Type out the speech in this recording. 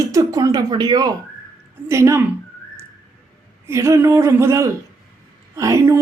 எடுத்துக்கொண்டபடியோ தினம் 200 முதல் 500.